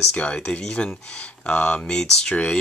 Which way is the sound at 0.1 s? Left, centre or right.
Centre.